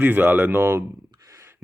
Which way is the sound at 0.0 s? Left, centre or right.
Right.